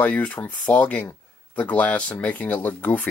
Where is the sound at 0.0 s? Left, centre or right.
Left.